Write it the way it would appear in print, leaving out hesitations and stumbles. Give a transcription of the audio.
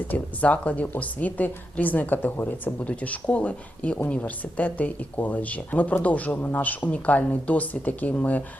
Закладів освіти різної категорії. Це будуть і школи, і університети, і коледжі. Ми продовжуємо наш унікальний досвід, який ми